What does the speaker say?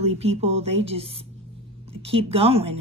People, they just keep going.